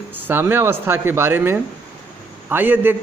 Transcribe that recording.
साम्यावस्था के बारे में। आइए देखते।